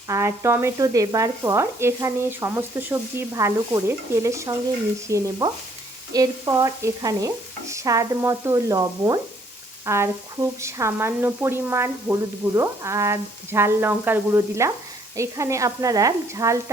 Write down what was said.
আর tomato দেবার পর এখানে সমস্ত সবজি ভালো করে তেলের সঙ্গে মিশিয়ে নেব। এরপর এখানে স্বাদ মতো লবণ আর খুব সামান্য পরিমাণ হলুদ গুঁড়ো আর ঝাল লঙ্কার গুঁড়ো দিলাম। এখানে আপনারা ঝালটা